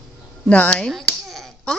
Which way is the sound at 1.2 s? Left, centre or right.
Centre.